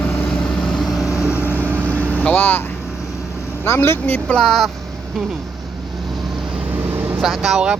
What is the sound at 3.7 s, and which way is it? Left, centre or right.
Speech, left.